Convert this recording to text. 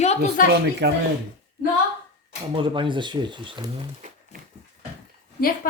Ja tu Do strony zaświecę. kamery. No, A może pani zaświecić, no. Niech pan.